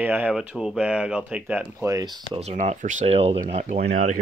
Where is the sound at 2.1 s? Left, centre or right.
Right.